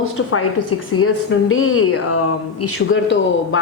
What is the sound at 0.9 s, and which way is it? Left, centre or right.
A woman's voice, left.